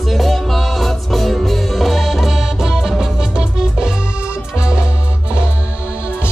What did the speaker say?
Seré más feliz.